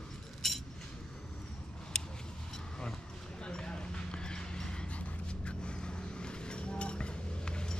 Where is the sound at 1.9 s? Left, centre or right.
Centre.